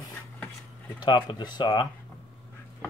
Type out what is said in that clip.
The top of the saw.